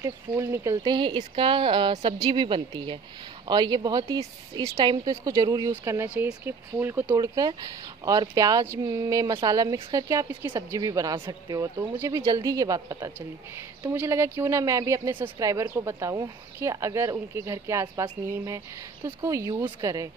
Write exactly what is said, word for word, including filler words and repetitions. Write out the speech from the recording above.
फूल निकलते हैं, इसका सब्जी भी बनती है और ये बहुत ही इस, इस टाइम तो इसको ज़रूर यूज़ करना चाहिए। इसके फूल को तोड़कर और प्याज में मसाला मिक्स करके आप इसकी सब्जी भी बना सकते हो। तो मुझे भी जल्दी ये बात पता चली, तो मुझे लगा क्यों ना मैं भी अपने सब्सक्राइबर को बताऊं कि अगर उनके घर के आसपास नीम है तो उसको यूज़ करें।